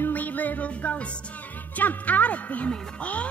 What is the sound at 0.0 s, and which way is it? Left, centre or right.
Music, left.